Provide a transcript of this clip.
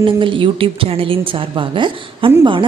எண்ணங்கள் யூடியூப் சேனலின் சார்பாக அன்பான